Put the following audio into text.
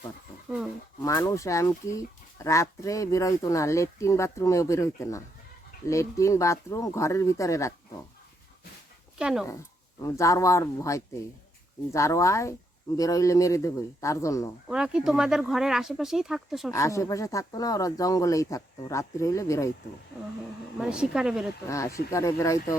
করতো। মানুষ এমনকি রাত্রে বেরোইতো না, লেট্রিন বাথরুমেও বেরোইতো না, লেট্রিন বাথরুম ঘরের ভিতরে রাখতো। কেন? জারোয়ার ভয়তে, জারোয়ায় বেরোইলে মেরে দেবে তার জন্য। ওরা কি তোমাদের ঘরের আশেপাশেই থাকতো সব? আশেপাশে থাকতো না, ওরা জঙ্গলেই থাকতো, রাত্রি হইলে বেরোইতো। মানে শিকারে বেরোতো? হ্যাঁ, শিকারে বেরোইতো।